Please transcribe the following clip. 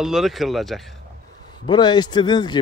Dalları kırılacak. Buraya istediğiniz gibi.